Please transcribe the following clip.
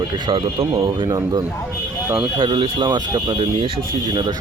সবাইকে স্বাগতম ও অভিনন্দন। তো আমি খায়রুল ইসলাম আজকে আপনাদের নিয়ে এসেছি ঝিনাইদহ।